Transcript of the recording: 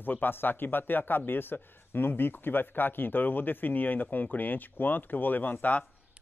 Foi passar aqui e bater a cabeça no bico que vai ficar aqui. Então eu vou definir ainda com o cliente quanto que eu vou levantar.